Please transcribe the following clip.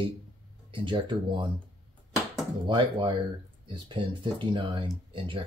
Injector 1. The white wire is pin 59, injector.